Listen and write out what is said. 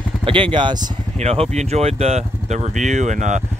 Again, guys, you know, hope you enjoyed the review, and